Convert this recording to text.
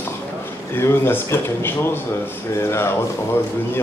Et eux n'aspirent qu'à une chose, c'est à revenir.